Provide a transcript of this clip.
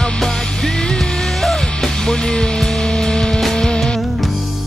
Помоги мне.